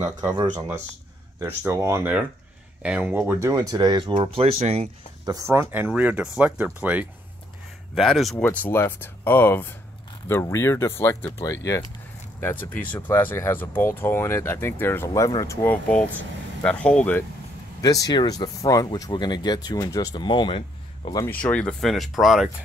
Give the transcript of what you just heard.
Nut covers, unless they're still on there. And what we're doing today is we're replacing the front and rear deflector plate. That is what's left of the rear deflector plate. Yeah, that's a piece of plastic. It has a bolt hole in it. I think there's 11 or 12 bolts that hold it. This here is the front, which we're going to get to in just a moment. But let me show you the finished product.